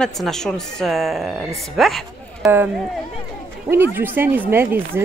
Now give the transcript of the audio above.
12:30 n ṣṣbeḥ. Win i d-yusan izmer ad izzenz.